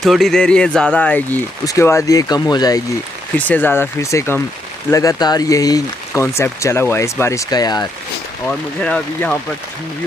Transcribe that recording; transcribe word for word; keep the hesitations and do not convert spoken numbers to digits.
थोड़ी देर ये ज़्यादा आएगी, उसके बाद ये कम हो जाएगी, फिर से ज़्यादा, फिर से कम, लगातार यही कॉन्सेप्ट चला हुआ है इस बारिश का यार। और मुझे ना अभी यहाँ पर ठंड भी।